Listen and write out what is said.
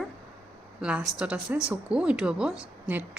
লাষ্টত আছে চকু, এইটো হ'ব নেত্ৰ।